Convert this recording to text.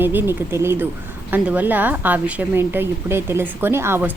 నీకు తెలియదు. అందువల్ల ఆ విషయం ఏంటో ఇప్పుడే తెలుసుకొని ఆ వస్తువు.